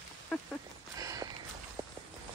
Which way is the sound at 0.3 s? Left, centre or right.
Centre.